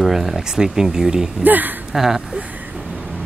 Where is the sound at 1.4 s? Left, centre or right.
Right.